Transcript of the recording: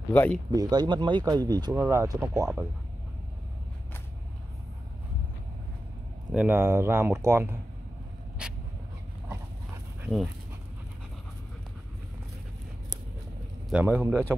Gãy, bị gãy mất mấy cây vì chúng nó ra chúng nó quạ vào rồi. Nên là ra một con thôi. Ừ. Để mấy hôm nữa cháu.